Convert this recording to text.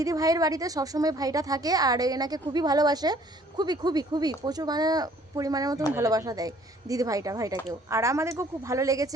দিদি ভাইয়ের বাড়িতে সবসময় ভাইটা থাকে আর এনাকে খুবই ভালোবাসে, খুবই খুবই খুবই প্রচুর মানে পরিমাণের মতন ভালোবাসা দেয় দিদি ভাইটাকেও, আর আমাদেরকেও খুব ভালো লেগেছে।